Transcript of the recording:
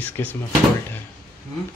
किस किसमें फॉल्ट है।